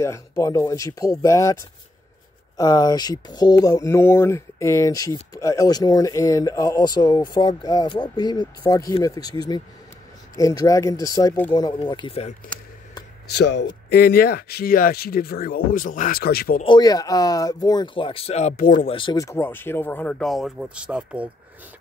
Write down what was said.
Bundle, and she pulled that. She pulled out Norn, and she Elesh Norn, and also Froghemoth, excuse me, and Dragon Disciple going out with a Lucky Fan. So, and yeah, she did very well. What was the last card she pulled? Oh yeah, Vorinclex, Borderless. It was gross. She had over $100 worth of stuff pulled.